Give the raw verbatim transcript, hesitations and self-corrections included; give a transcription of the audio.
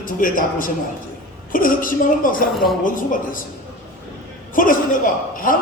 유튜브에 다 보시면 알죠. 그래서 김한원 박사하고 원수가 됐어요. 그래서 내가.